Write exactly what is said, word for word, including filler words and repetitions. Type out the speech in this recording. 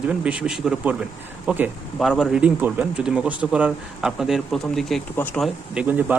দিবেন, বেশি বেশি করে পড়বেন। ওকে, বারবার রিডিং পড়বেন। যদি মুখস্থ করার আপনাদের প্রথম দিকে একটু কষ্ট হয়, দেখবেন যে।